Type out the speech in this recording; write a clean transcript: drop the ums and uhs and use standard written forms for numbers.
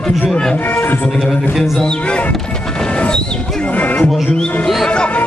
Tout jeune, hein, ce sont des gamins de 15 ans, courageux.